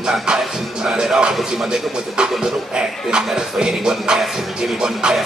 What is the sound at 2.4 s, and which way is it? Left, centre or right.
Speech, centre.